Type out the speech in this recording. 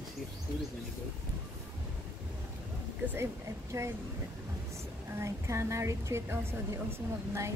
See if the food is any good. Because I've tried Canna Retreat also. They also have nice.